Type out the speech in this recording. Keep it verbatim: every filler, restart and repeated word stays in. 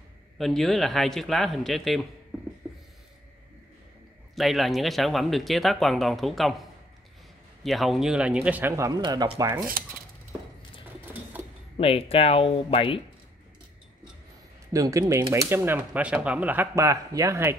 Bên dưới là hai chiếc lá hình trái tim. Đây là những cái sản phẩm được chế tác hoàn toàn thủ công và hầu như là những cái sản phẩm là độc bản. Này cao bảy, đường kính miệng bảy chấm năm, mã sản phẩm là H ba, giá hai.